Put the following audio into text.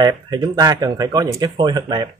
Đẹp thì chúng ta cần phải có những cái phôi thật đẹp.